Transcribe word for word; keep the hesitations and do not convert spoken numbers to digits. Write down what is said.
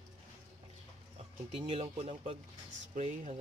Uh, continue lang po ng pag-spray.